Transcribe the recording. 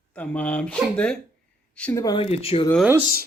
Tamam. Şimdi bana geçiyoruz.